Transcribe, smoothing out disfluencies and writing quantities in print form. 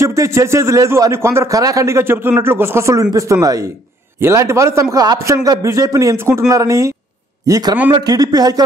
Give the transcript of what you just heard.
చెబితే చేసేది లేదు అని కొందరు ఖరాఖండిగా చెబుతున్నట్లు గుసగుసలు వినిపిస్తున్నాయి. ఇలాంటి వారు తమకు ఆప్షన్గా బీజేపీని ఎంచుకుంటున్నారని, ఈ క్రమంలో టీడీపీ.